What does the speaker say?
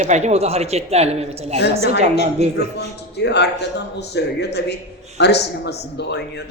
Yaparken o da hareketlerle Mehmet Ali Erbaş'ı Önde hareket canlandırdı. Mikrofon tutuyor, arkadan o söylüyor. Tabii Arı sinemasında oynuyordu.